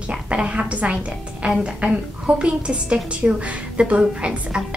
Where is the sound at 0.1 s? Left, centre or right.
Right.